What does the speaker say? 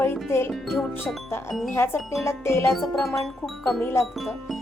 पळी तेल घेऊ शकता आणि ह्या चटणीला तेलाचं प्रमाण खूप कमी लागतं.